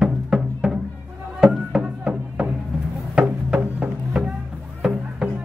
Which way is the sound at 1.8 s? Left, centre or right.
Centre.